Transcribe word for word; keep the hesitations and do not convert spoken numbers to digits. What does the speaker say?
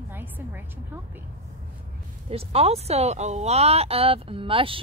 Nice and rich and healthy. There's also a lot of mushrooms.